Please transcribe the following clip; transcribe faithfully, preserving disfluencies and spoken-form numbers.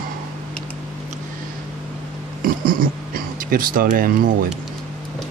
Теперь вставляем новый.